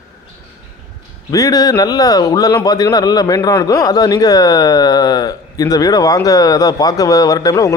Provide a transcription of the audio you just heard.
வீடு நல்ல உள்ளெல்லாம் பார்த்தீங்கன்னா நல்லா மெயின்டனாக இருக்கும். அதான் நீங்கள் இந்த வீடை வாங்க, அதாவது பார்க்க வர டைமில் உங்களுக்கு.